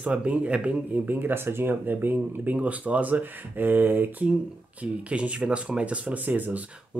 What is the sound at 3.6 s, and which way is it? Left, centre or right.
Speech, right.